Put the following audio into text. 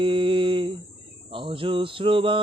অজস্র।